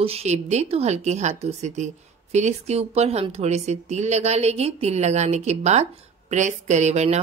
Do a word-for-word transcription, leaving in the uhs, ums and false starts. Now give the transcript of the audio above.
Shape दे तो हल्के हाथों से दे। फिर इसके ऊपर हम थोड़े से तिल लगा लेंगे। तिल लगाने के बाद प्रेस करें, वरना।